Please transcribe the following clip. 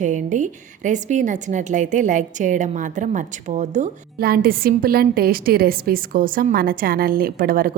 చేయండి. రెసిపీ నచ్చినట్లయితే లైక్ చేయడం మాత్రం మర్చిపోవద్దు. ఇలాంటి simple and tasty recipes కోసం మన ఛానల్ని ఇప్పటివరకు